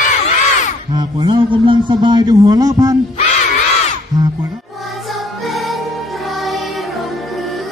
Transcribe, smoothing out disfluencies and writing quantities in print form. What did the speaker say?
หากว่าเรากำลังสบายจงหัวเราะพัน หากว่าเรา ว่าจะเป็นไตรรงค์